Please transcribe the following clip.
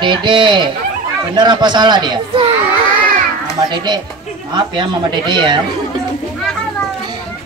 Dede. Benar apa salah dia? Mama Dede, maaf ya Mama Dede ya.